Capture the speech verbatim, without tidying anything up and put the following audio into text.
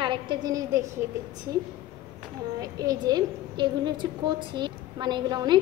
আরেকটা জিনিস দেখিয়ে দিচ্ছি, এই যে এগুলো হচ্ছে কচি, মানে এগুলো অনেক।